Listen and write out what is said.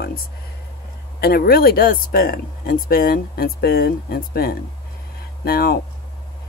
And it really does spin and spin and spin and spin. Now,